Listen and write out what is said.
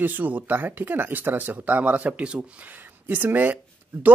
Tissue होता है, ठीक है ना, इस तरह से होता है हमारा सब टिश्यू। इसमें दो